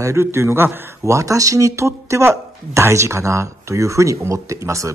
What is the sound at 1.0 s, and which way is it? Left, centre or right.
Speech, right.